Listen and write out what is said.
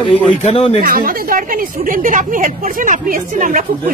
এইখানেও নেক্সট আমাদের দরকার নেই, স্টুডেন্টদের আপনি হেল্প করছেন, আপনি এসেছেন, আমরা খুব।